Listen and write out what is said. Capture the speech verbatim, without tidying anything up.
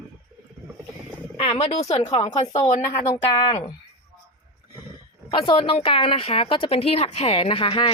อ่ามาดูส่วนของคอนโซลนะคะ ตรงกลาง คอนโซลตรงกลางนะคะ ก็จะเป็นที่พักแขนนะคะให้